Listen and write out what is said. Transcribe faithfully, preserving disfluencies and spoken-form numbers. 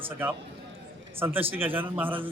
गाव संत श्री गजानन महाराज.